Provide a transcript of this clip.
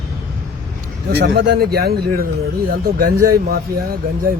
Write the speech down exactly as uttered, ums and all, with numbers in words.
సమ్మదాన్ని gang leader ఉన్నాడు. ఇదంతా గంజాయి మాఫియా, గంజాయి.